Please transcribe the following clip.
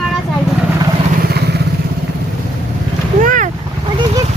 না, ওদিকে।